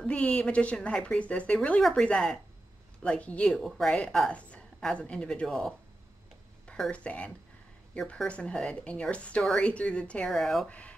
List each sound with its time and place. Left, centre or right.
0.0 s speech: centre
1.8 s a woman's voice: centre
3.4 s a woman's voice: centre
4.3 s a sound: centre
4.9 s speech: centre
6.7 s speech: centre
10.3 s a woman's voice: centre
10.7 s speech: centre